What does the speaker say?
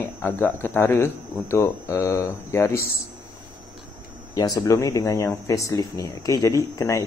Agak ketara untuk Yaris yang sebelum ni dengan yang facelift ni. Okey, jadi kenaikan.